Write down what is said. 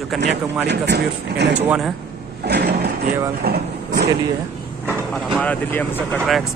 जो कन्याकुमारी कश्मीर NH1 है ये वाला, उसके लिए है। और हमारा दिल्ली अमृतसर कटरा।